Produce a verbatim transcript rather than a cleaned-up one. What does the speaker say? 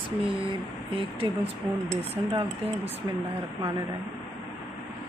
इसमें एक टेबलस्पून बेसन डालते हैं। बिस्मिल्लाहिर्रहमानिर्रहीम।